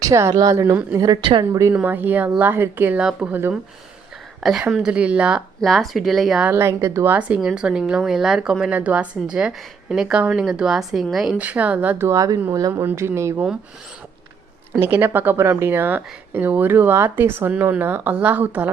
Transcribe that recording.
அருளாளனும் நிகரற்ற அன்புடனுமாகிய அல்லாஹிற்கு எல்லா புகழும். அல்ஹம்துலில்லா. லாஸ்ட் வீடியோவில் யாரெல்லாம் என்கிட்ட துவா செய்யுங்கன்னு சொன்னீங்களோ அவங்க எல்லாருக்குமே நான் துவா செஞ்சேன். எனக்காகவும் நீங்கள் துவா செய்யுங்க. இன்ஷா அல்லாஹ் துவாவின் மூலம் ஒன்றிணைவோம். இன்றைக்கி என்ன பார்க்க போகிறோம் அப்படின்னா, இந்த ஒரு வார்த்தை சொன்னோன்னா அல்லாஹு தாலா.